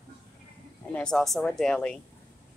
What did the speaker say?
And there's also a deli.